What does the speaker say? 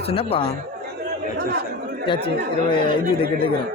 చిన్నప్ప 25 దగ్గర దగ్గర.